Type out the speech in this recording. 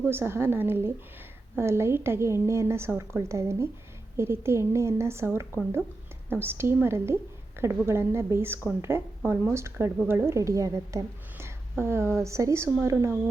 ಸಹ ನಾನಿಲ್ಲಿ ಲೈಟಾಗಿ ಎಣ್ಣೆಯನ್ನು ಸವರ್ಕೊಳ್ತಾ ಇದ್ದೀನಿ. ಈ ರೀತಿ ಎಣ್ಣೆಯನ್ನು ಸವರ್ಕೊಂಡು ನಾವು ಸ್ಟೀಮರಲ್ಲಿ ಕಡುಬುಗಳನ್ನು ಬೇಯಿಸ್ಕೊಂಡ್ರೆ ಆಲ್ಮೋಸ್ಟ್ ಕಡುಬುಗಳು ರೆಡಿಯಾಗುತ್ತೆ. ಸರಿ ಸುಮಾರು ನಾವು.